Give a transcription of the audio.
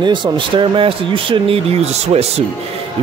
This on the Stairmaster, you shouldn't need to use a sweatsuit.